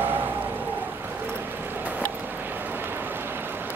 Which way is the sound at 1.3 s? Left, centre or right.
Right.